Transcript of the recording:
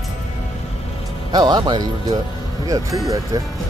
Hell, I might even do it. We got a tree right there.